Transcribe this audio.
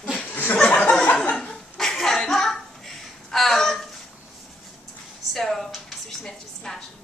And so Mr. Smith just smashes.